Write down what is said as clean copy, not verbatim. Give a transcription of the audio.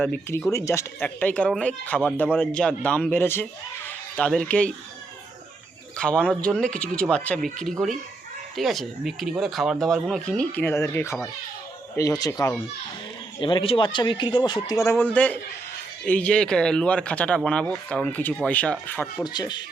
বিক্রি করি জাস্ট একটাই কারণে, খাবার দাবারের যা দাম বেড়েছে তাদেরকেই খাওয়ানোর জন্যে কিছু কিছু বাচ্চা বিক্রি করি, ঠিক আছে। বিক্রি করে খাবার দাবারগুলো কিনি, কিনে তাদেরকে খাওয়াই, এই হচ্ছে কারণ। এবারে কিছু বাচ্চা বিক্রি করবো। সত্যি কথা বলতে এই যে লোহার খাঁচাটা বানাবো, কারণ কিছু পয়সা শর্ট পড়ছে।